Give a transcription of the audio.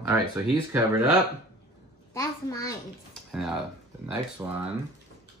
All right, so he's covered up. That's mine. And now the next one.